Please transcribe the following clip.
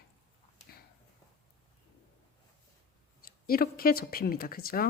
이렇게 접힙니다. 그죠?